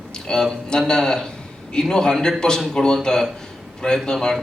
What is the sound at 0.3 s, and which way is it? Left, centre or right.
A man's voice, left.